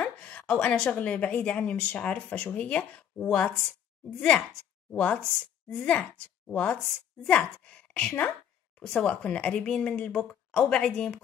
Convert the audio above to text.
أو أنا شغلة بعيدة عني مش عارفة شو هي. What's that؟ What's that؟ What's that؟ إحنا سواء كنا قريبين من ال book أو بعيدين.